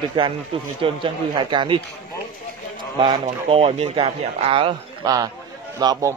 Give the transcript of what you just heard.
ទៅកាន់ទស្សនិកជនអញ្ចឹងគឺហេតុការណ៍នេះបានបង្កឲ្យមានការភ្ញាក់ផ្អើលបាទដល់បង។